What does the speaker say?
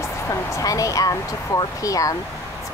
From 10 a.m. to 4 p.m. It's